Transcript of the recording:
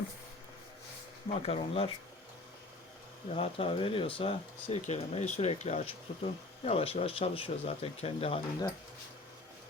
Makaronlar bir hata veriyorsa silkelemeyi sürekli açık tutun. Yavaş yavaş çalışıyor zaten kendi halinde.